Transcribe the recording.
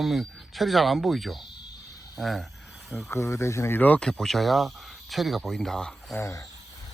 체리 잘 안 보이죠. 예. 그 대신에 이렇게 보셔야 체리가 보인다. 예.